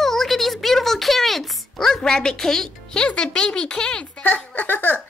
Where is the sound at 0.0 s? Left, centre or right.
Centre.